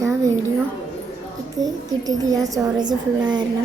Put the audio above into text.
Video എനിക്ക് കിട്ടിയിട്ടില്ല, storage ഫുള്ളായിരുന്നു.